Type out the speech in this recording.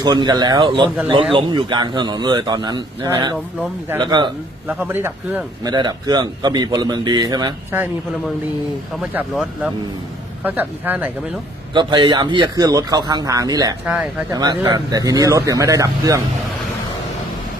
ชนกันแล้วรถ ชนกันแล้ว รถล้มอยู่กลางถนนเลยตอนนั้นใช่ไหม ใช่ ฮะ ล้มอยู่กลาง แล้วก็ ถนนแล้วเขาไม่ได้ดับเครื่อง ไม่ได้ดับเครื่องก็มีพลเมืองดีใช่ไหม ใช่มีพลเมืองดีเขามาจับรถแล้ว อืม เขาจับอีท่าไหนก็ไม่รู้ ก็พยายามที่จะเคลื่อนรถเข้าข้างทางนี่แหละ ใช่เขาจะ ใช่ไหม ไปเลื่อน แต่ทีนี้รถเนี่ยไม่ได้ดับเครื่อง